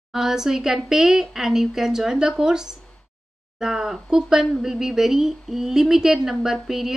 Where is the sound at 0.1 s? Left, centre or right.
Centre.